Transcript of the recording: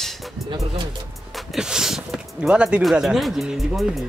Sini aku rekam. Di mana tidur ada? Sini aja nih, di bawah ini.